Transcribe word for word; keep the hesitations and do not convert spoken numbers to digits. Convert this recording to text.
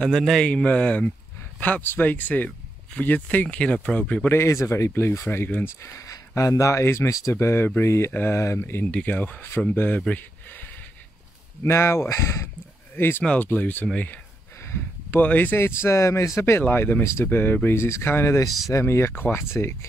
And the name um, perhaps makes it, you'd think, inappropriate, but it is a very blue fragrance. And that is Mister Burberry um, Indigo from Burberry. Now, it smells blue to me, but it's, it's, um, it's a bit like the Mister Burberry's. It's kind of this semi-aquatic.